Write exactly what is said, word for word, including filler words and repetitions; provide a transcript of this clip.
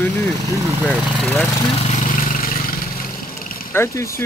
Une nouvelle créature est issue.